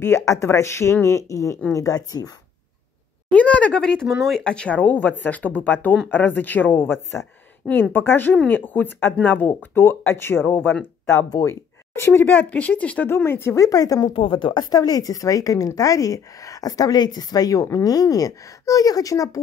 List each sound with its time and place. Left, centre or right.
0.0 s a woman's voice: left
3.3 s speech: centre
11.3 s speech: left
12.4 s speech: centre
13.1 s speech: left
13.7 s a woman's voice: left